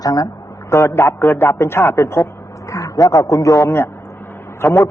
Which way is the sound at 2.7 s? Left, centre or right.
Left.